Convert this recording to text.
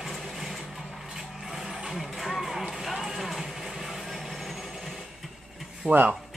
Well,